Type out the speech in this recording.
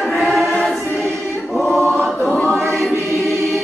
Берези, по той.